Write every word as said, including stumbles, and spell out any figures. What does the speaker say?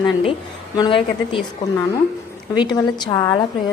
అండి. మునగాకైతే తీసుకున్నాను. వీటి వల్ల చాలా ప్రయోజనం.